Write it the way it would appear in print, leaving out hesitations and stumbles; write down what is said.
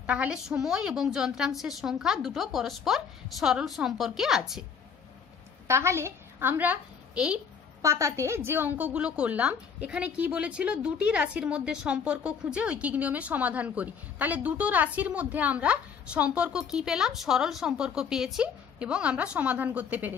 তাহলে সময় এবং যন্ত্রাংশের সংখ্যা দুটো পরস্পর সরল সম্পর্কে আছে। তাহলে আমরা এই পাতাতে যে অঙ্কগুলো করলাম, এখানে কি বলেছিল? দুটি রাশির মধ্যে সম্পর্ক খুঁজে ঐকিক নিয়মে সমাধান করি। তাহলে দুটো রাশির মধ্যে আমরা সম্পর্ক কি পেলাম? সরল সম্পর্ক পেয়েছি এবং আমরা সমাধান করতে পেরেছি।